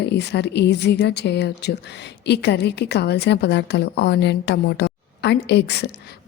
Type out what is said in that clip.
ఈసారి ఈజీగా చేయవచ్చు. ఈ కర్రీకి కావాల్సిన పదార్థాలు onion, tomato and eggs.